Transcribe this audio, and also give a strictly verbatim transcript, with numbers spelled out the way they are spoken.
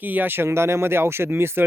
की या शेंगदाण्यामध्ये औषध मिसळ.